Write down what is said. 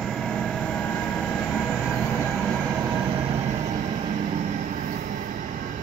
(no speech)